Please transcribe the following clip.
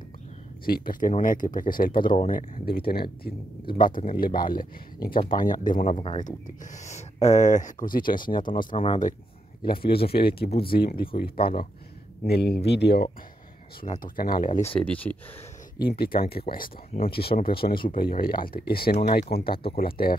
Sì, perché non è che perché sei il padrone devi tenerti, sbattere nelle balle, in campagna devono lavorare tutti. Così ci ha insegnato nostra madre la filosofia dei kibbutzim, di cui vi parlo nel video sull'altro canale alle 16, implica anche questo: non ci sono persone superiori agli altri e se non hai contatto con la terra.